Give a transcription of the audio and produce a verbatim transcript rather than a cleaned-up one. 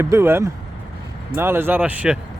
Byłem, no ale zaraz się.